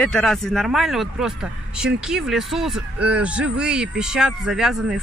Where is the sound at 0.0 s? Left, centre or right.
Centre.